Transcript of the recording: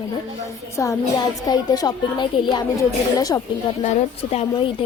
So आम्ही आज काही इथे शॉपिंग नाही केली, आम्ही जेजुरीला शॉपिंग करणार आहोत. सो त्यामुळे इथे.